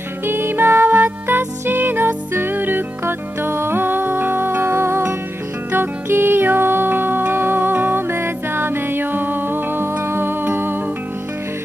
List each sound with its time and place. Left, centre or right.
0.3 s music: right
8.1 s music: right